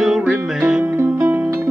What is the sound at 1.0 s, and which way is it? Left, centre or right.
Music, right.